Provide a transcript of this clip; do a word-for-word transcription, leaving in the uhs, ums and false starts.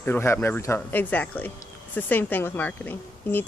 It'll happen every time. Exactly. It's the same thing with marketing. You need